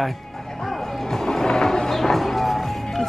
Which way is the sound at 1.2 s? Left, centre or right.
Centre.